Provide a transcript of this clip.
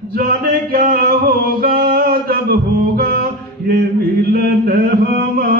जाने क्या होगा जब होगा ये मिलन हमारा।